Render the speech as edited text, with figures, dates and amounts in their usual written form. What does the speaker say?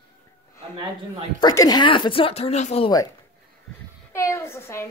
Imagine like... Frickin' half! It's not turned off all the way. It was the same.